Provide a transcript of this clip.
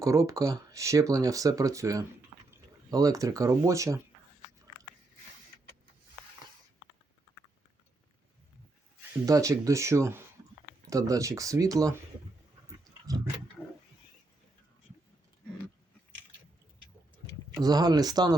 Коробка, зчеплення, все працює. Електрика робоча. Датчик дощу та датчик світла. Загальний стан.